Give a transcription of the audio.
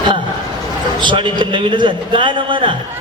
हा, साडी तर नवीनच घातली. गाणं म्हणा.